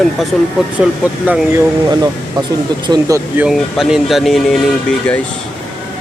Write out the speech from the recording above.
Pasulpot-sulpot lang yung ano, pasundot-sundot yung paninda ni Neneng B, guys.